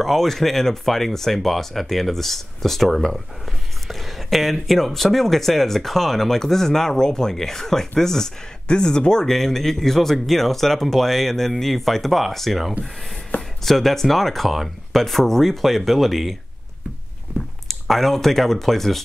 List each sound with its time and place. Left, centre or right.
0.0 s speech: centre
13.3 s a sound: left
13.7 s speech: centre
17.6 s speech: centre